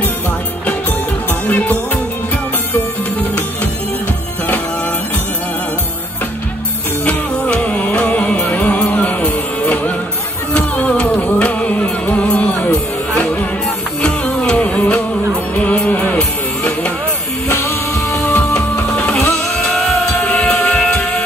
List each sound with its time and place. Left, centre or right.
1.5 s music: left
7.5 s music: centre
14.0 s music: centre
16.2 s music: centre
17.5 s music: left
18.9 s music: centre
19.8 s vehicle: centre
20.6 s music: centre